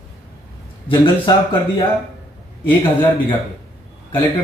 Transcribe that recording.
जंगल साफ कर दिया 1000 बीघा पे। कलेक्टर।